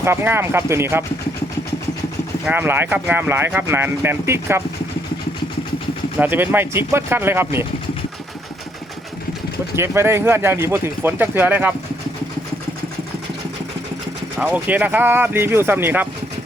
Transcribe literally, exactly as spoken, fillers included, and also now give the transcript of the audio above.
ครับงามครับตัวนี้ครับ งามหลายครับงามหลายครับนานแนนติ๊กครับ น่าจะเป็นไม้จิกเบิดขั้นเลยครับนี่ มันเก็บไว้ได้เฮือนอย่างดีบ่ถึงฝนจักเทือเลยครับ เอาโอเคนะครับรีวิวซ้ำนี้ครับ